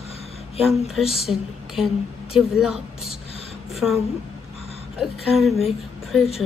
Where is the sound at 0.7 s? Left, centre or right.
Centre.